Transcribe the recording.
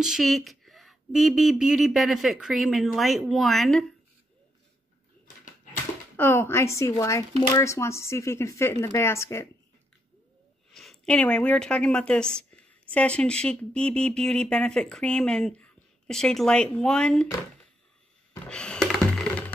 Chic BB Beauty Benefit Cream in Light 1. Oh, I see why. Morris wants to see if he can fit in the basket. Anyway, we were talking about this Sash and Chic BB Beauty Benefit Cream in the shade Light 1.